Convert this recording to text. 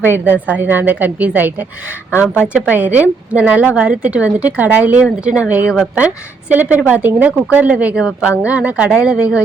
பயிறு தான், சாரி நான் கன்ஃபியூஸ் ஆகிட்டேன். பச்சை பயிறு இதை நல்லா வறுத்துட்டு வந்துட்டு கடாயிலே வந்துட்டு நான் வேக வைப்பேன். சில பேர் பார்த்தீங்கன்னா குக்கரில் வேக வைப்பாங்க. ஆனால் கடாயில் வேக.